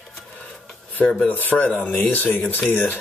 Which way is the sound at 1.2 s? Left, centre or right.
Left.